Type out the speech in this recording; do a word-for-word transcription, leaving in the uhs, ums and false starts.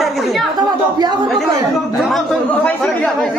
বিয়া করবো।